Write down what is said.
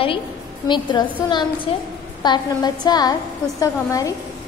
મિત્ર. શું નામ છે? પાઠ નંબર 4, પુસ્તક હમારી.